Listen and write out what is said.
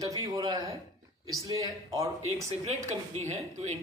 ही हो रहा है इसलिए, और एक सेपरेट कंपनी है तो।